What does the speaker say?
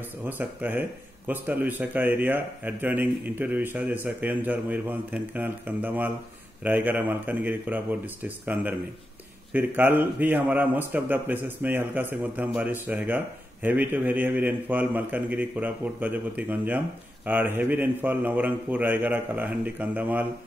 हो सकता है। कोस्टल उड़ीसा का area adjoining interior Orissa जैसा केंझर, मयूरभंज, ढेनकनाल, कंधमाल, रायगढ़, मलकानगिरी, कोरापुट डिस्ट्रिक्ट के अंदर में। फिर कल भी हमारा most of the places में हल्का से मध्यम बारिश रहेगा। Heavy to very heavy rainfall Malkangiri, Koraput, Gajapati, Ganjam और हेवी रेनफॉल नवरंगपुर, रायगढ़, कालाहांडी, कंधमाल,